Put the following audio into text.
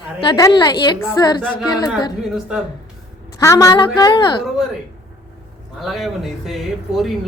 का त्यांना एक सर्च केलं तर? तुम्ही नुसता हा, मला कळलं. बरोबर आहे. मला काय म्हणायचंय, पोरी.